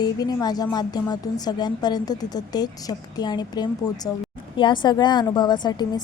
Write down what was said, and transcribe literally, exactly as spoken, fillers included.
देवीने माझ्या माध्यमातून सगळ्यांपर्यंत तिचं तेज, शक्ती आणि प्रेम पोहोचवलं. या सगळ्या अनुभवासाठी मी.